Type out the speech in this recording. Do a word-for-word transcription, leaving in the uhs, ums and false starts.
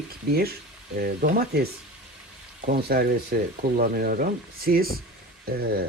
Bir e, domates konservesi kullanıyorum. Siz e,